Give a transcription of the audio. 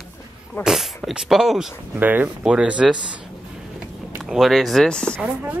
Exposed. Babe, what is this? What is this? I don't have